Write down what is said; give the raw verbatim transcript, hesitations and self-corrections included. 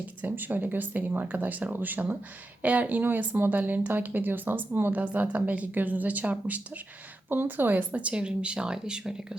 Çektim. Şöyle göstereyim arkadaşlar oluşanı. Eğer iğne oyası modellerini takip ediyorsanız bu model zaten belki gözünüze çarpmıştır. Bunun tığ oyasına çevrilmiş hali şöyle göstereyim.